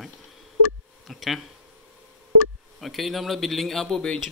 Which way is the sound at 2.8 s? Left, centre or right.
Centre.